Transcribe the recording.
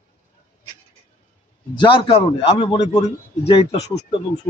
যার কারণে আমি মনে করি যে এটা সুষ্ঠু এবং।